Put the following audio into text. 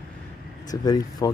It's a very foggy.